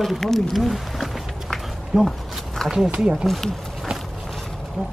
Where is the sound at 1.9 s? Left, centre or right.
Centre.